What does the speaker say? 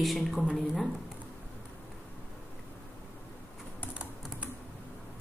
பேஷண்ட்க்கும் பண்ணிடுங்க.